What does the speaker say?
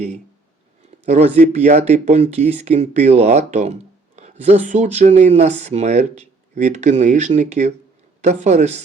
Розіп'ятий Понтійським Пілатом, засуджений на смерть від книжників та фарисеїв.